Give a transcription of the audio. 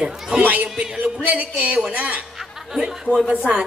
ทำไมยังเป็นอะไรกูเล่นลิเกวะน่ะ นี่กวนประสาท